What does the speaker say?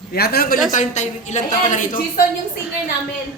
Tinatanong ko ilang taon ka na rito? Jason yung singer namin.